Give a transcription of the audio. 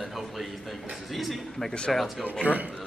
And hopefully you think this is easy. Make a sale. Let's go look at the